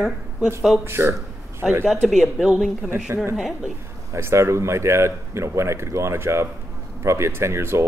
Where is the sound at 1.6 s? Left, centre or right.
Right.